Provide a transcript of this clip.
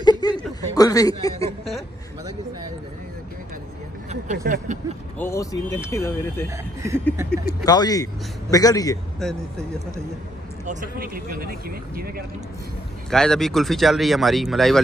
कुल्फी। वो सीन करके था मेरे से। खाओ जी, पिघल रही है। नहीं, सही है, सही है। और सब क्लिप कर लेने किवें किवें करते हैं। गाइस अभी कुल्फी चल रही है हमारी मलाई वाली।